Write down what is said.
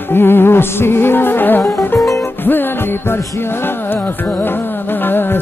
Η ουσία, δεν υπάρχει.